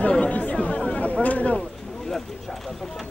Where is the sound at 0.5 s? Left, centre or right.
Left.